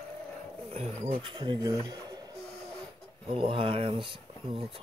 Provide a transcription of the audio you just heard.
It works pretty good. A little high on this, a little.